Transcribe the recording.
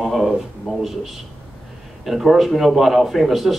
Of Moses. And of course, we know about how famous this